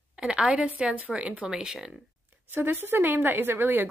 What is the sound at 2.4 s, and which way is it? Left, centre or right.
A woman's voice, right.